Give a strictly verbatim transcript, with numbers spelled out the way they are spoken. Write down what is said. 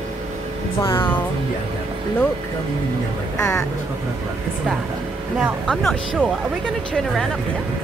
Wow. Look at that. Now, I'm not sure. Are we going to turn around up here?